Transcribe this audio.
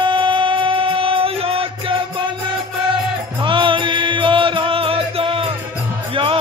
या के मन में ठाणी ओ राजा, या।